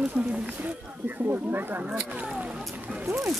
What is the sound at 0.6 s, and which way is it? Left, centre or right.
Speech, right.